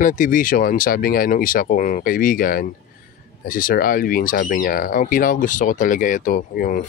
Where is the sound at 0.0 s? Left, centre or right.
Left.